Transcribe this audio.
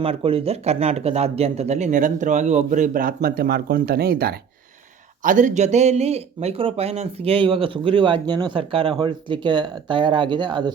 ಮಾಡ್ಕೊಳ್ಳಿದ್ದಾರೆ. ಕರ್ನಾಟಕದಾದ್ಯಂತದಲ್ಲಿ ನಿರಂತರವಾಗಿ ಒಬ್ಬರು ಇಬ್ಬರು ಆತ್ಮಹತ್ಯೆ ಮಾಡ್ಕೊತಾನೆ ಇದ್ದಾರೆ. ಅದರ ಜೊತೆಯಲ್ಲಿ ಮೈಕ್ರೋ ಫೈನಾನ್ಸ್ಗೆ ಇವಾಗ ಸುಗ್ರೀವಾಜ್ಞೆನೂ ಸರ್ಕಾರ ಹೊರಡಿಸಲಿಕ್ಕೆ ತಯಾರಾಗಿದೆ. ಅದು.